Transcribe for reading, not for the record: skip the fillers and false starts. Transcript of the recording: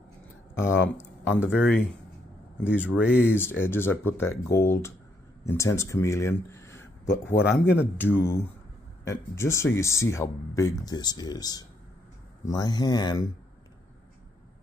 On these raised edges, I put that gold Intense Chameleon. But what I'm going to do, and just so you see how big this is, my hand